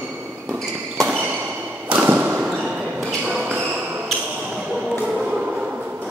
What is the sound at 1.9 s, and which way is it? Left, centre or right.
Thump, centre.